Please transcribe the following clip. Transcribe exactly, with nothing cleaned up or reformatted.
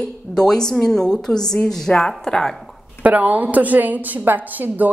Dois minutos e já trago. Pronto, gente, bati dois.